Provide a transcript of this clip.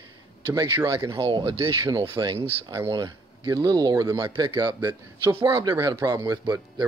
To make sure I can haul additional things, I want to get a little lower than my pickup that so far I've never had a problem with, but there